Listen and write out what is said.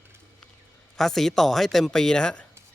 ภาษีต่อให้เต็มปีนะฮะ